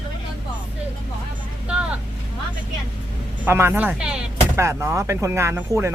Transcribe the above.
ก็ ประมาณเท่าไหร่ 8 18เนาะเป็นคนงานทั้งคู่เลย